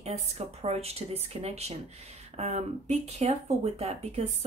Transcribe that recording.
Esque approach to this connection. Be careful with that, because